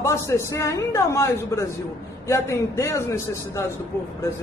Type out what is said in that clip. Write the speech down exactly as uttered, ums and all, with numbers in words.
Abastecer ainda mais o Brasil e atender às necessidades do povo brasileiro.